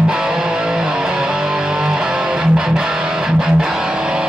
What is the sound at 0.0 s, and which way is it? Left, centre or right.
Music, centre.